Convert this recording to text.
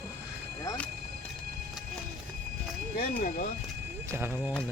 చాలా బాగుంది.